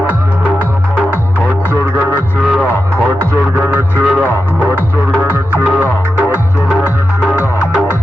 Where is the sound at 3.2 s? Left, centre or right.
Right.